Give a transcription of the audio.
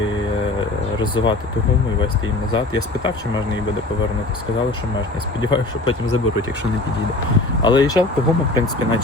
Роззувати ту гуму і вести їм назад. Я спитав, чи можна її буде повернути. Сказали, що можна. Я сподіваюся, що потім заберуть, якщо не підійде. Але і жалко, гума, в принципі, наче.